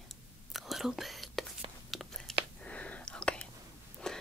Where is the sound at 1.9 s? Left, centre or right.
Centre.